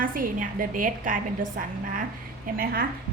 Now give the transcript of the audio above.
4เนี่ย The Death กลายเป็น The Sun นะ เห็นไหมคะ